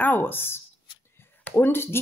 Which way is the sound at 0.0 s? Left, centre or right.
Left.